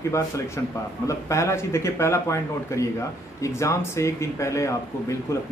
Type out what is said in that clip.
की बार सिलेक्शन पार। मतलब पहला चीज देखिए, पहला पॉइंट नोट करिएगा, एग्जाम से एक दिन पहले आपको बिल्कुल अपने।